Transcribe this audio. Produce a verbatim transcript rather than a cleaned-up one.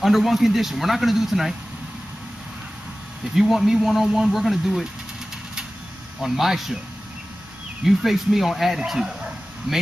Under one condition. We're not gonna do it tonight. If you want me one-on-one, we're gonna do it on my show. You face me on Attitude.